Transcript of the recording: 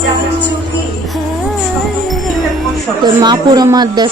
তো মা পোড়ামার।